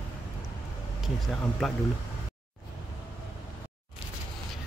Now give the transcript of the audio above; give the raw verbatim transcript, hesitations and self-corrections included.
Okey, saya unplug dulu.